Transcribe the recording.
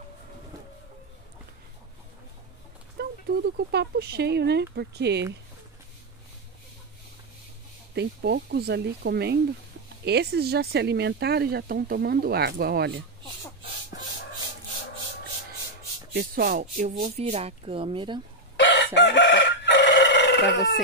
Estão tudo com o papo cheio, né? Porque tem poucos ali comendo. Esses já se alimentaram e já estão tomando água, olha. Pessoal, eu vou virar a câmera, certo? Pra vocês.